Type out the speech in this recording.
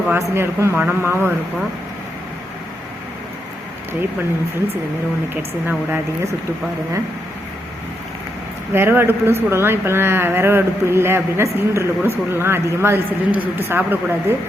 வாசனையாக இருக்கும், மணமாகவும் இருக்கும். ட்ரை பண்ணுங்க ஃப்ரெண்ட்ஸ். இதுமாரி ஒன்று கிடச்சதுன்னா விடாதீங்க, சுட்டு பாருங்கள். விறகு அடுப்புலும் சுடலாம். இப்போல்லாம் விறகு அடுப்பு இல்லை அப்படின்னா சிலிண்டரில் கூட சுடலாம். அதிகமாக அதில் சிலிண்டர் சுட்டு சாப்பிடக்கூடாது.